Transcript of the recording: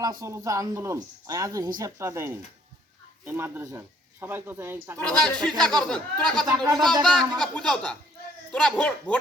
চলছে আন্দোলন, আজ হিসাবটা দেয়নি এই মাদ্রাসার। সবাই কথা এই টাকা তোরা চিন্তা করছেন, তোরা কথা রোজাও তা কিংবা পূজাও তা, তোরা ভোট।